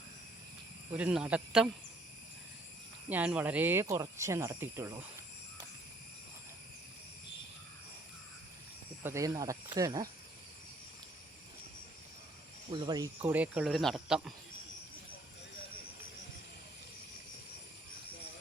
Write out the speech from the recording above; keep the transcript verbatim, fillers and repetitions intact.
ഒരു നടത്തം ഞാൻ വളരെ കുറച്ചേ നടത്തിയിട്ടുള്ളൂ. ഇപ്പോൾ ദേ നടക്കുകയാണ്, ഉൾവഴി കൂടെയൊക്കെ ഉള്ളൊരു നടത്തം.